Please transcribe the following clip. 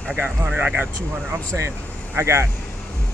I got 100, I got 200. I'm saying I got.